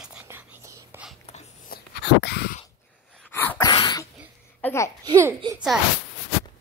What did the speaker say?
Okay. Okay. Okay. Sorry.